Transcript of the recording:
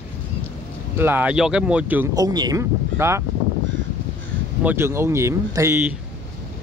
Là do cái môi trường ô nhiễm đó. Môi trường ô nhiễm thì.